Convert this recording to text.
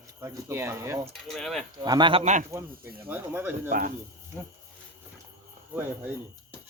ไปกินต้มปลา มามาครับมา ไว้ออกมาไปที่นั่นนี่ โอ้ยไผนี่